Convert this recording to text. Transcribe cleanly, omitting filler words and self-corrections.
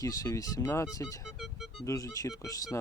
Тише 18, дуже чітко 16.